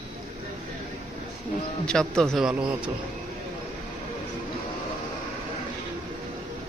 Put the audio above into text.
যাত্রা ভালো মতো।